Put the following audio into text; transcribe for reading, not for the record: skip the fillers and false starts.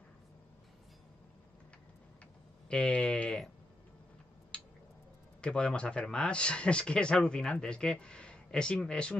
¿Qué podemos hacer más? Es que es alucinante, es que es un